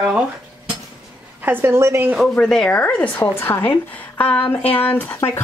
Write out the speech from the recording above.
Has been living over there this whole time, and my